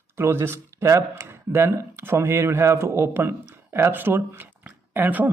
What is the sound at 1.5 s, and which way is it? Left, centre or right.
A man's voice, right.